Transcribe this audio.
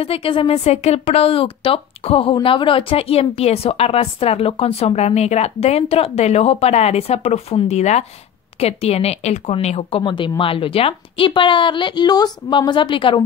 Desde que se me seque el producto, cojo una brocha y empiezo a arrastrarlo con sombra negra dentro del ojo para dar esa profundidad que tiene el conejo como de malo, ¿ya? Y para darle luz vamos a aplicar un